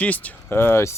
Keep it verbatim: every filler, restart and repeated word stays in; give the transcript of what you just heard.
шість.